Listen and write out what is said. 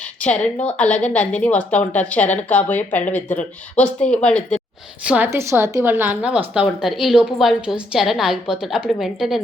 చరణ్ అలాగే నందిని వస్తూ ఉంటారు. చరణ్ కాబోయే పెళ్ళం ఇద్దరు వస్తే వాళ్ళిద్దరు స్వాతి వాళ్ళ నాన్న వస్తూ ఉంటారు. ఈ లోపు వాళ్ళని చూసి చరణ్ ఆగిపోతాడు. అప్పుడు వెంటనే.